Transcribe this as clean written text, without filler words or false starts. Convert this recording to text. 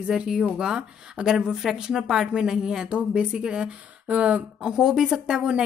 ही होगा अगर वो फ्रैक्शनल पार्ट में नहीं है तो। बेसिकली हो भी सकता है वो।